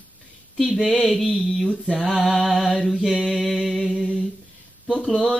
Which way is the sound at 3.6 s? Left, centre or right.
Centre.